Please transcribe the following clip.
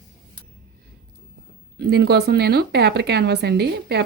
దీనికోసం నేను paper canvas అండి. పేపర్.